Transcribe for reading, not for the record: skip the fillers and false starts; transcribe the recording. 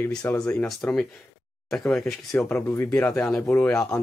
Někdy se leze i na stromy. Takové kešky si opravdu vybírat já nebudu, já.